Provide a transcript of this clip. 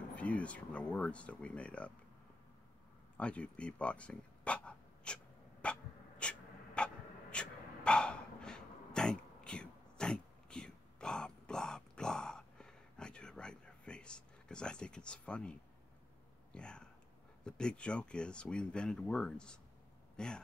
Confused from the words that we made up. I do beatboxing. Pa, ch, pa, ch, pa, ch, pa. Thank you, thank you, blah, blah, blah. I do it right in their face because I think it's funny. Yeah. The big joke is we invented words. Yeah.